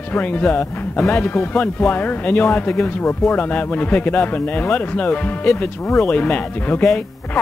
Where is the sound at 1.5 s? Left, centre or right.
Left.